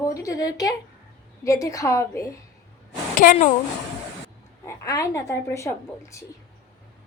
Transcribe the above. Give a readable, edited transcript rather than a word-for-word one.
বৌদি তোদেরকে রেঁধে খাওয়াবে। কেন? আয় না, তারপরে সব বলছি।